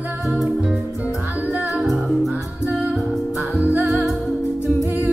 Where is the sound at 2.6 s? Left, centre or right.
Centre.